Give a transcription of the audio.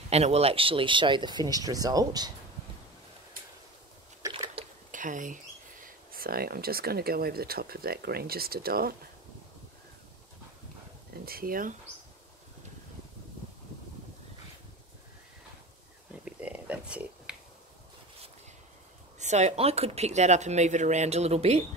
and it will actually show the finished result. Okay, so I'm just going to go over the top of that green just a dot, and here, maybe there, that's it. So I could pick that up and move it around a little bit.